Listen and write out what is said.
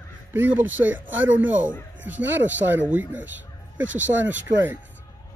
Being able to say, I don't know, is not a sign of weakness. It's a sign of strength.